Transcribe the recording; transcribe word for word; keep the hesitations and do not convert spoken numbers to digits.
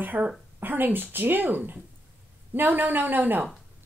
Her, her name's June. No, no, no, no, no.